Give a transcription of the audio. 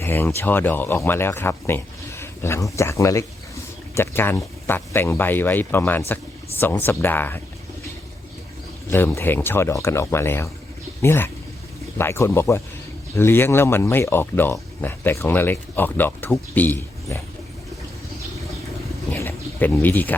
แทงช่อดอกออกมาแล้วครับเนี่ย หลังจากนาเล็ก จัดการตัดแต่งใบไว้ประมาณสัก2 สัปดาห์ เริ่มแทงช่อดอกกันออกมาแล้ว นี่แหละ หลายคนบอกว่า เลี้ยงแล้วมันไม่ออกดอกนะแต่ของนาเล็กออกดอกทุกปีนะ นี่แหละเป็นวิธีการ